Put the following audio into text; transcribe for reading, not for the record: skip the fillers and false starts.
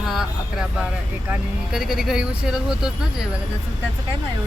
11, 12, 1 आणि कधी कधी घरी उशीर होतोच ना जेवायला, त्याचं काय नाही.